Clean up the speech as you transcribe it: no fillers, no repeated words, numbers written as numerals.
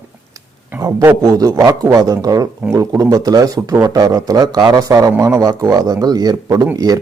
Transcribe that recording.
அவ்வப்போது வாக்குவாதங்கள் உங்கள் குடும்பத்தில், சுற்று வட்டாரத்தில் காரசாரமான வாக்குவாதங்கள் ஏற்படும்.